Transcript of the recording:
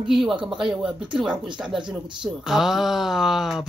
Waa ka maqan yahay, waa bitri waxaan ku isticmaalsan ku tuso. Ah.